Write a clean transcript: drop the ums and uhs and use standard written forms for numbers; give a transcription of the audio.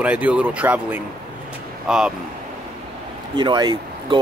When I do a little traveling, you know, I go